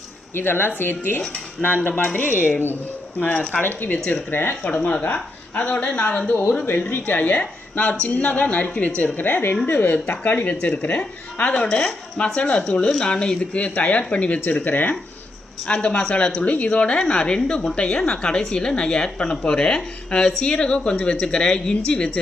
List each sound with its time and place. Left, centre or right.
0.3 s a woman's voice: left
2.0 s a woman's voice: left
3.2 s speech: left
3.6 s a woman's voice: left
3.9 s speech: left
4.3 s speech: left
4.6 s speech: left
6.7 s a woman's voice: left
9.1 s a woman's voice: left
15.6 s speech: centre